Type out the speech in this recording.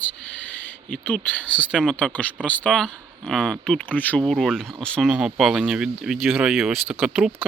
І тут система також проста. Тут ключову роль основного опалення відіграє ось така трубка.